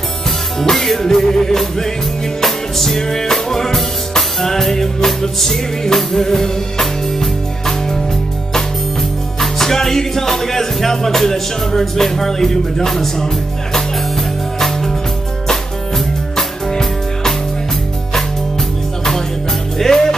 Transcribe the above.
We are living in a material world. I am a material girl. Scotty, you can tell all the guys at Cowpuncher that Sean Burns made Harley do a Madonna song. At least I'm playing it badly. Yeah.